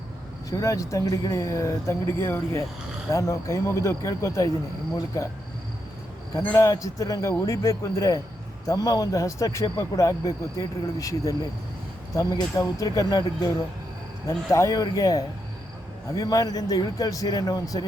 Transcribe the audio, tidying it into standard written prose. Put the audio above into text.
ಶಿವರಾಜ್ ತಂಗಡಗಿ ಅವರಿಗೆ ನಾನು ಕೈ ಮುಗಿದು ಕೇಳ್ಕೊತಾ ಇದ್ದೀನಿ ಈ ಮೂಲಕ. ಕನ್ನಡ ಚಿತ್ರರಂಗ ಉಳಿಬೇಕು ಅಂದರೆ ತಮ್ಮ ಒಂದು ಹಸ್ತಕ್ಷೇಪ ಕೂಡ ಆಗಬೇಕು ಥಿಯೇಟ್ರ್ಗಳ ವಿಷಯದಲ್ಲಿ. ತಮಗೆ ತಾವು ಉತ್ತರ ಕರ್ನಾಟಕದವರು, ನನ್ನ ತಾಯಿಯವ್ರಿಗೆ ಅಭಿಮಾನದಿಂದ ಇಳಕಲ್ ಸೀರೆನ ಒಂದು ಸರಿ.